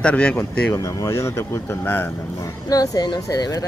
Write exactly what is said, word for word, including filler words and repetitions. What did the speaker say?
Estar bien contigo, mi amor. Yo no te oculto nada, mi amor. No sé, no sé, de verdad.